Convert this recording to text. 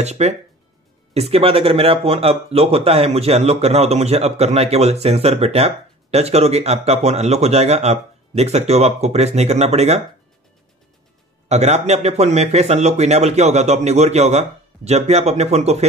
Touch पे। इसके बाद अगर मेरा फोन अब लॉक होता है, मुझे अनलॉक करना हो तो मुझे अब करना है केवल सेंसर पे टैप। टच करोगे आपका फोन अनलॉक हो जाएगा। आप देख सकते हो, अब आपको प्रेस नहीं करना पड़ेगा। अगर आपने अपने फोन में फेस अनलॉक को इनेबल किया होगा तो आपने गौर किया होगा, जब भी आप अपने फोन को फेस